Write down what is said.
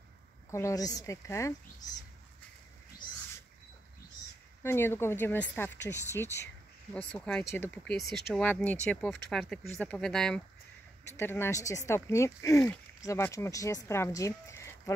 Kolorystykę. No niedługo będziemy staw czyścić, bo słuchajcie, dopóki jest jeszcze ładnie ciepło, w czwartek już zapowiadają 14 stopni. Zobaczymy, czy się sprawdzi.